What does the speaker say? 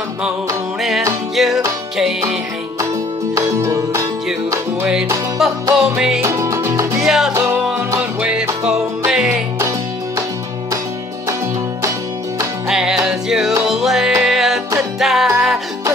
Morning you came, would you wait for me? The other one would wait for me. As you lay to die.